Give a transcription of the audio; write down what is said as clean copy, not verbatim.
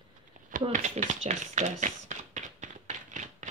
What's this Justice?